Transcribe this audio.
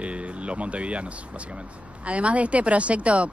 los montevideanos, básicamente. Además de este proyecto